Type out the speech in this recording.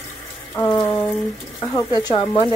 I hope that y'all Monday.